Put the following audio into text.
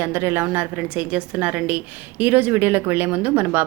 అందరూ ఎలా ఉన్నారు ఫ్రెండ్స్? ఏం చేస్తున్నారండి? ఈరోజు వీడియోలోకి వెళ్లే ముందు మన బాబా